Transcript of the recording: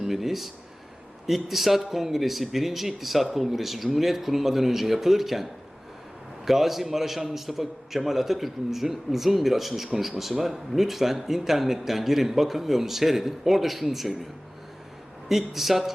Düşünmeliyiz. İktisat Kongresi, birinci İktisat Kongresi Cumhuriyet kurulmadan önce yapılırken Gazi Maraşal Mustafa Kemal Atatürk'ümüzün uzun bir açılış konuşması var. Lütfen internetten girin, bakın ve onu seyredin. Orada şunu söylüyor. İktisat